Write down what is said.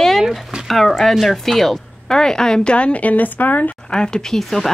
In or in their field. All right, I am done in this barn. I have to pee so bad.